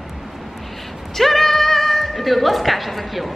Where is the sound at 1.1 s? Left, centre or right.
Centre.